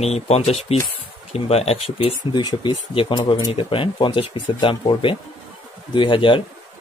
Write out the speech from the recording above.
50 piece কিংবা 100 piece, 200 piece যে কোনোভাবে নিতে পারেন। 50 পিসের দাম পড়বে 2000।